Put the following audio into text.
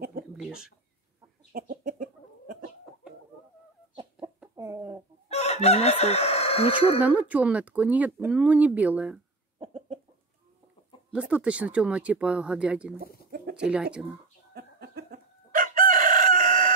Ближе. Мясо не черное, но темное такое, не, ну не белое. Достаточно темное, типа говядины, телятины.